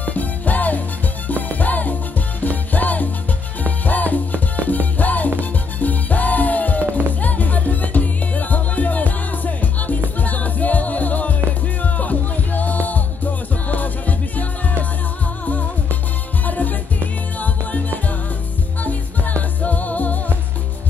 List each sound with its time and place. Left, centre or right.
0.0 s music: left
16.4 s music: left